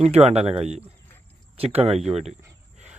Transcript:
എനിക്ക് വേണ്ട എന്റെ കൈ, ചിക്കൻ കഴിക്ക് പോയിട്ട്.